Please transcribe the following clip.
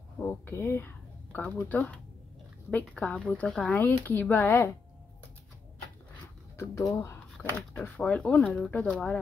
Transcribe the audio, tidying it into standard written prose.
Okay काबूतो, भाई काबूतो कहाँ है? ये कीबा है। तो दो कैरेक्टर फॉइल, ओ नारुतो दोबारा।